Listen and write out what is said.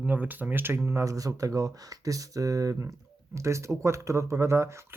Czy tam jeszcze inne nazwy są tego. To jest układ, który odpowiada, który